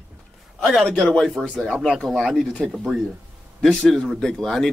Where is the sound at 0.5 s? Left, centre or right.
Centre.